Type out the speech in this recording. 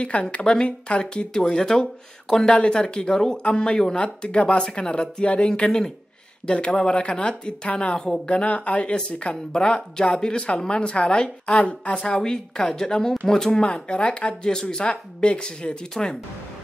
Kan qabame Tarkiitti wayita ta'u, qondaalli Tarkii garuu amma yoonaatti gabaasa kanarratti yaada hin kennine. Jalqaba bara kanaatti ittaanaa hoogganaa IS kan biraa Jaabir Salmaan Saalaay Al Asaawii ka jedhamu mootummaan Iraaq ajjeesuu isaa beeksiseetii ture.